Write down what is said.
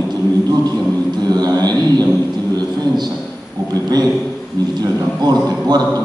Ministerio de Industria, Ministerio de Ganadería, Ministerio de Defensa, OPP, Ministerio de Transporte, Puertos.